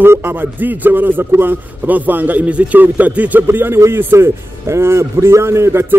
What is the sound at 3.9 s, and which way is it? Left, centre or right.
A man's voice, right.